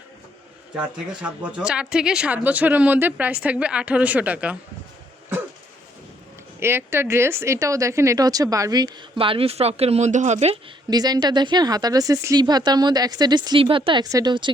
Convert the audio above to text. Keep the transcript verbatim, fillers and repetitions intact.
চার থেকে সাত বছর। চার থেকে সাত বছরের মধ্যে প্রাইস থাকবে আঠারোশো টাকা। এ একটা ড্রেস, এটাও দেখেন, এটা হচ্ছে বারবি বারবি ফ্রকের মধ্যে হবে। ডিজাইনটা দেখেন, হাতাটা হচ্ছে স্লিভ হাতার মধ্যে, এক সাইডে স্লিভ হাতা, এক সাইডে হচ্ছে।